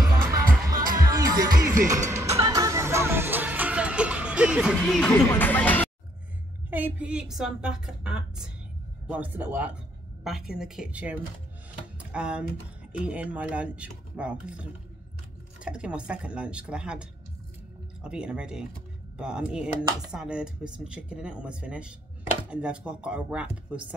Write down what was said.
Easy, easy. Easy, easy. Hey peeps, so I'm back at, well, I'm still at work, back in the kitchen, eating my lunch. Well, this is technically my second lunch because I've eaten already, but I'm eating a salad with some chicken in it, almost finished. And I've got a wrap with